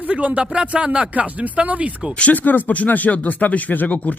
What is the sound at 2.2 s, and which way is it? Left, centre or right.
Speech, left.